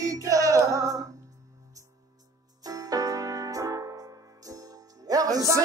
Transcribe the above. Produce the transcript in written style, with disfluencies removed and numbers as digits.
Come.